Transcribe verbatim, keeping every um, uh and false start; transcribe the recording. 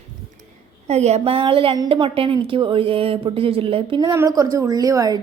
Okay, അപ്പോൾ നമ്മൾ രണ്ട് മുട്ടയാണ് എനിക്ക് പൊട്ടിച്ച് വെച്ചിട്ടുള്ളത്. പിന്നെ നമ്മൾ കുറച്ച് ഉള്ളി വഴ.